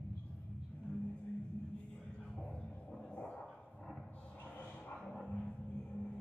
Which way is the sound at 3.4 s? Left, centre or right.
Centre.